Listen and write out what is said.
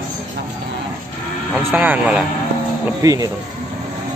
6,5 malah. Lebih ini tuh.